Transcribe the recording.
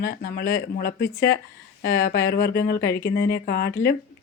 നമ്മൾ മുളപ്പിച്ച പയർവർഗ്ഗങ്ങൾ കഴിക്കുന്നതിനേക്കാട്ടിലും.